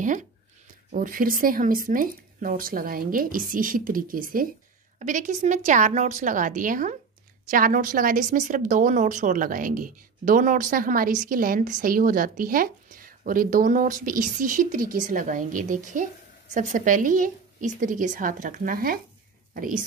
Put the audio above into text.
हैं और फिर से हम इसमें नोट्स लगाएंगे इसी ही तरीके से। अभी देखिए इसमें 4 नोट्स लगा दिए हम, 4 नोट्स लगा दिए, इसमें सिर्फ 2 नोट्स और लगाएंगे। 2 नोट्स से हमारी इसकी लेंथ सही हो जाती है और ये 2 नोट्स भी इसी ही तरीके से लगाएंगे। देखिए सबसे पहले ये इस तरीके से हाथ रखना है और इस।